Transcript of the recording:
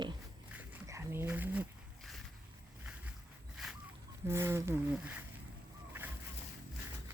ค่ะนี่